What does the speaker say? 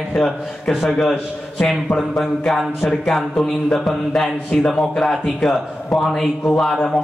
Que segueix sempre amb encant cercant una independència democràtica bona i clara.